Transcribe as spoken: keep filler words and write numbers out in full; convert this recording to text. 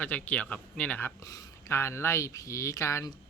ก็จะเกี่ยวกับนี่นะครับ การไล่ผีการ